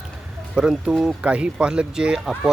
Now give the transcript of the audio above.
परंतु काही पालक जे अपवाद.